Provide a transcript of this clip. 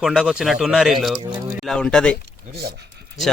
కొండకు వచ్చినట్టున్నారు వీళ్ళు. ఇలా ఉంటది.